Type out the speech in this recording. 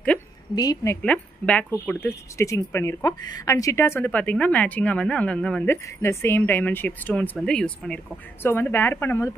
Deep நெக்கில் back hook கொடுத்து stitching பண்ணியிருக்கோம். அண்ட் சிட்டாஸ் வந்து பார்த்தீங்கன்னா மேட்சிங்காக வந்து அங்கங்கே வந்து இந்த same diamond shape stones வந்து யூஸ் பண்ணியிருக்கோம். ஸோ வந்து வேர் பண்ணும்போது.